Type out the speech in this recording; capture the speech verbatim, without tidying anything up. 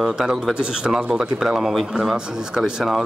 Ten rok dvetisícštrnásť bol taký prelomový pre vás. Získali ste naozaj